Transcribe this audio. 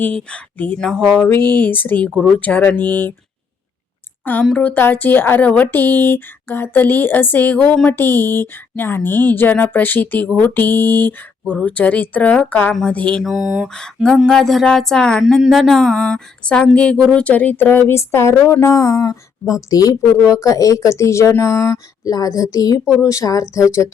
लीन व्हावी श्री गुरुचरणी. अमृताची आरवटी घातली असे गोमटी, ज्ञानी जन प्रशीती घोटी, गुरुचरित्र कामधेनू. गंगाधराचा नंदन सांगे गुरुचरित्र विस्तारोन, भक्तिपूर्वक एकती जन लाधती पुरुषार्थ.